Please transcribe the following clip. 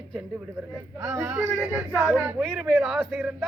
சென்று விடுவார்கள். விட்டு விடுங்கள் சாமி. உன் உயிர் மேல் ஆசை இருந்தால்.